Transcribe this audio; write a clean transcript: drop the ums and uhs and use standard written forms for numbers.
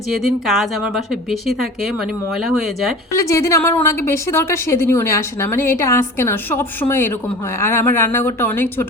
যেদিন কাজ আমার বাসায় বেশি থাকে, মানে ময়লা হয়ে যায়, তাহলে যেদিন আমার ওনাকে বেশি দরকার সেদিনই উনি আসে না। মানে এটা আজকে না, সব সময় এরকম হয়। আর আমার রান্নাঘরটা অনেক ছোট।